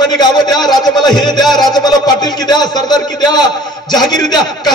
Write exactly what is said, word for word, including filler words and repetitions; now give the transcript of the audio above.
गावं द्या, राजा मला हे द्या, राजा मला पाटील की द्या, सरदार की द्या, जहागिरी द्या.